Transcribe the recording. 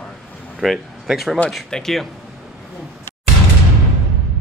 Great. Thanks very much. Thank you.